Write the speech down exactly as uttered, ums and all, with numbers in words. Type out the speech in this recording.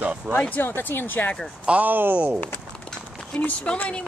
Stuff, right? I don't. That's Ann Jagger. Oh. Can you spell my name?